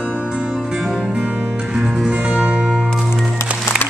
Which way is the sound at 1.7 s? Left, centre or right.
Centre.